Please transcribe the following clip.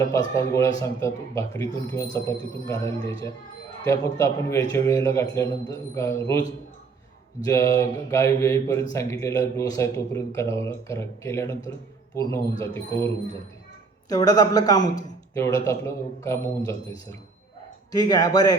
पाच पाच गोळ्या सांगतात, भाकरीतून किंवा चपातीतून घालायला द्यायच्या. त्या फक्त आपण वेळच्या वेळेला घातल्यानंतर रोज गाय वेळेपर्यंत सांगितलेला डोस आहे तोपर्यंत केल्यानंतर पूर्ण होऊन जाते, कवर होऊन जाते. तेवढ्यात आपलं काम होतं. तेवढ्यात आपलं काम होऊन जाते सर. ठीक आहे, आभार आहे.